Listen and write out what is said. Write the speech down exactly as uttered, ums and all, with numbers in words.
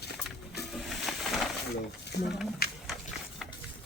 Hello.